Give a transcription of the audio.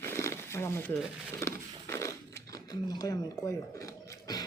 ไม่ต้องมาซื้อ ก็ยังมีกล้วยอยู่